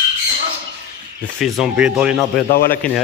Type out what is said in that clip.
ال fison بيضو لينا بيضة، ولكن.